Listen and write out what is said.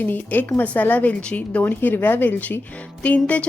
एक मसाला वेलची, 2 हिरव्या वेलची, 3 ते